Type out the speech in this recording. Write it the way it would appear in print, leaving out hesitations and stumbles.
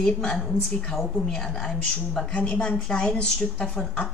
Kleben an uns wie Kaugummi an einem Schuh. Man kann immer ein kleines Stück davon.